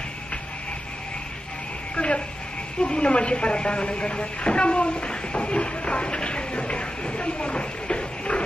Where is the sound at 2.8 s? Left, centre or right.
Left.